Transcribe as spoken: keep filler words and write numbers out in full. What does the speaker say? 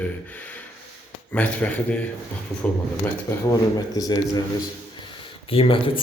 Mətbəxidir. Bax bu formada mətbəxi var, hörmətli izləyicilərimiz. Qiyməti.